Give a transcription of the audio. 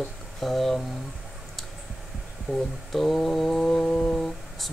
Untuk.